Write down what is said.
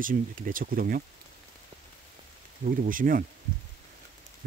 지금 이렇게 맺혔거든요. 여기도 보시면.